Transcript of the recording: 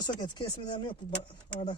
Soket kesmeden yok bu bardak.